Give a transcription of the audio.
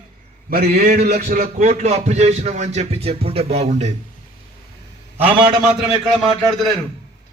మరి 7 లక్షల కోట్లు అప్పు చేసినాం అని చెప్పి చెప్పుంటే బాగుండేది. ఆ మాట మాత్రం ఎక్కడ మాట్లాడతలేరు.